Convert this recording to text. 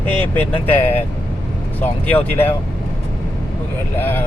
เอ๊ะเป็นตั้งแต่ สองเที่ยวที่แล้ว